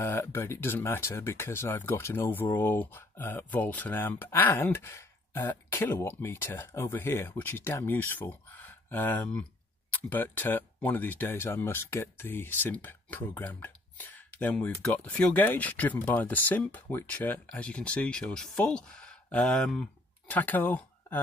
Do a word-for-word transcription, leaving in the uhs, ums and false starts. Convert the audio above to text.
Uh, but it doesn't matter because I've got an overall uh, volt and amp and uh, kilowatt meter over here, which is damn useful. Um, but uh, one of these days I must get the S I M P programmed. Then we've got the fuel gauge driven by the S I M P, which, uh, as you can see, shows full. Um, tacho.